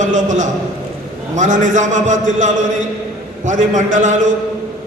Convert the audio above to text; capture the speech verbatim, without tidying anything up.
లోపల మన నిజామాబాద్ జిల్లాలోని పది మండలాలు.